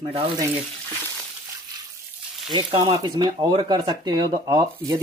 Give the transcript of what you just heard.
में डाल देंगे। एक काम आप इसमें और कर सकते हो, तो आप यदि।